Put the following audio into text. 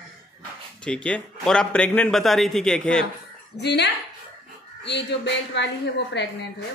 ठीक है। और आप प्रेग्नेंट बता रही थी कि एक है। हाँ। जीना, ये जो बेल्ट वाली है वो प्रेग्नेंट है।